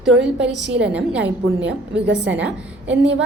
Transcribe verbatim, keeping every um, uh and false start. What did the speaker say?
തൊഴിൽ പരിശീലനം, നൈപുണ്യം വികസന എന്നിവ.